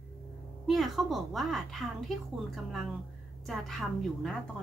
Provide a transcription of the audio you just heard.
เนี่ยเขาบอกว่าทางที่คุณกำลังจะทำอยู่นะตอน